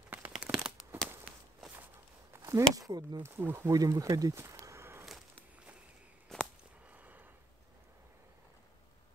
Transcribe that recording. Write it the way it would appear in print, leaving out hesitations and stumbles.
На исходную будем выходить.